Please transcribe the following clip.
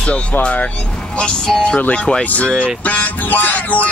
So far, it's really quite gray.